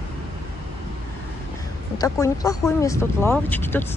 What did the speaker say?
Вот такое неплохое место. Тут лавочки тут.